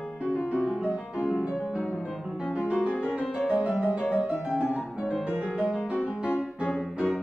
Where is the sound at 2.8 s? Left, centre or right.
Centre.